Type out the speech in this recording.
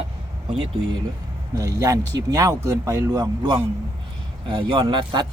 พ่อใหญ่ตุ๋ย ย่านคลิปยาวเกินไปล่วง ย้อนลัดตัด